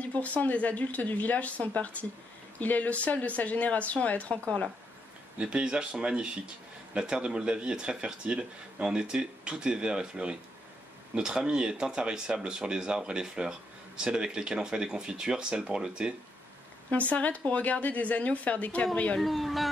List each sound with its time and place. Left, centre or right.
0.0 s a sound: left
0.4 s speech: left
5.4 s speech: centre
17.1 s speech: left
19.1 s speech: centre